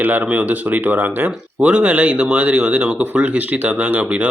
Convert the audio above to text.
எல்லாருமே வந்து சொல்லிட்டு வராங்க. ஒருவேளை இந்த மாதிரி வந்து நமக்கு ஃபுல் ஹிஸ்ட்ரி தந்தாங்க அப்படின்னா